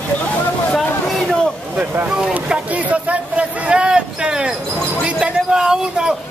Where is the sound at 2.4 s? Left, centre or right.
Right.